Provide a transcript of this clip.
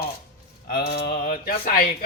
จะใส่